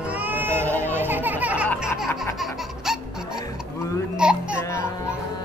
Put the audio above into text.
Bunda.